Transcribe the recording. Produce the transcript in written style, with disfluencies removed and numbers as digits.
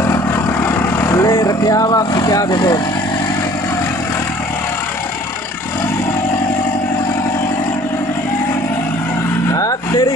ले रखिया वा क्या देखो। तेरी।